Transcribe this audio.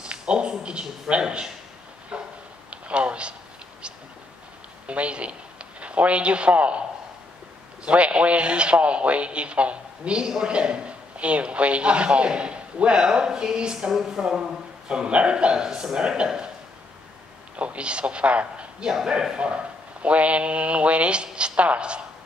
Also teaching French. Oh, it's amazing. Where are you from? Sorry? Where he from? Where he from? Me or him? Him. Where he from? Him. Well, he's coming from America. He's American. Oh, it's so far. Yeah, very far. When it starts?